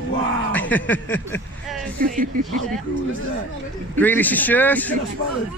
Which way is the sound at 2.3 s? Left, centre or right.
Right.